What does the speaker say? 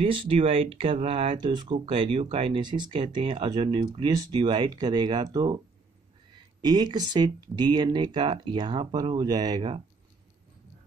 Nucleus divide कर रहा है तो इसको कैरियोकाइनेसिस कहते हैं, और जो न्यूक्लियस डिवाइड करेगा तो एक सेट डीएनए का यहाँ पर हो जाएगा।